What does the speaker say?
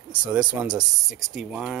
So this one's a 61.